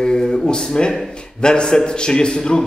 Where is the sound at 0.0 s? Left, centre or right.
Centre.